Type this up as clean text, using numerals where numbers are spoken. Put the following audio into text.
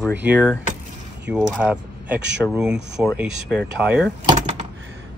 Over here, you will have extra room for a spare tire.